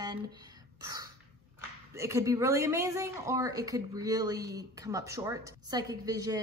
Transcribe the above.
It could be really amazing or it could really come up short. Psychic vision.